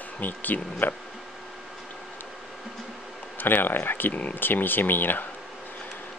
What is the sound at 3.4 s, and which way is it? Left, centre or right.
Speech, left.